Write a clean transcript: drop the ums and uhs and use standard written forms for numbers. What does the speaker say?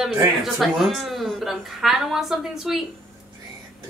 Damn, just like, but I'm kind of want something sweet.